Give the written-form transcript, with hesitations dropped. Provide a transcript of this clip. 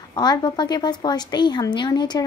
और बप्पा के पास पहुंचते ही हमने उन्हें चढ़ा।